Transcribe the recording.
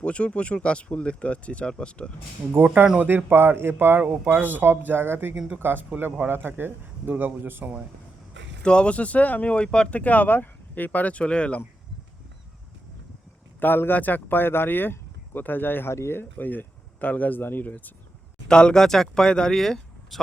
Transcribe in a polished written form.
প্রচুর প্রচুর কাশফুল দেখতে পাচ্ছি চারপাশটা। গোটা নদীর পাড়, এপার ওপার সব জায়গাতেই কিন্তু কাশফুলে ভরা থাকে দুর্গাপুজোর সময়। তো অবশেষে আমি ওই পার থেকে আবার এই পারে চলে এলাম। তাল গাছ এক পায়ে দাঁড়িয়ে কোথায় যায় হারিয়ে, ওই যে তাল গাছ দাঁড়িয়ে রয়েছে। তাল গাছ এক পায়ে দাঁড়িয়ে।